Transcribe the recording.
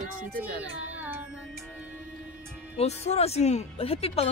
진짜 잘해. 어, 설아 지금 햇빛 받아.